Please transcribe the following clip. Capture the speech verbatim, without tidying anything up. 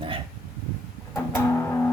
นะ